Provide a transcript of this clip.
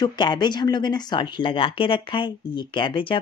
जो कैबेज हम लोगों ने सॉल्ट लगा के रखा है, ये कैबेज आप।